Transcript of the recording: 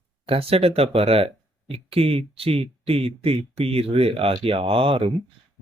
கசட தபற இக்கு இச்சு இட்டு இத்து இப்பு இரு ஆகிய ஆறும்.